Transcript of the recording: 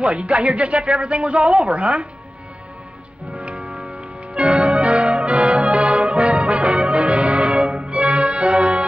Well, you got here just after everything was all over, huh?